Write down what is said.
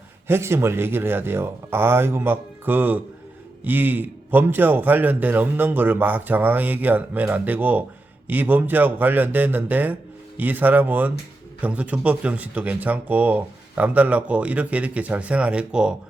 핵심을 얘기를 해야 돼요. 아이고 막 이 범죄하고 관련된 없는 거를 막 장황 얘기하면 안 되고, 이 범죄하고 관련됐는데 이 사람은 평소 준법 정신도 괜찮고 남달랐고 이렇게 이렇게 잘 생활했고.